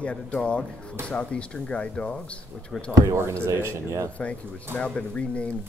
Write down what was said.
He had a dog from Southeastern Guide Dogs, which we're talking Great about today. organization, yeah. Thank you. It's now been renamed.